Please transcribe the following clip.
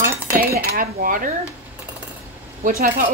Not say to add water, which I thought